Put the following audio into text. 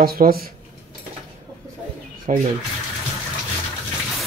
Brush ଫ୍ରସ୍ ସବୁ ସଇଲାଣି। ସରିଲାଣି।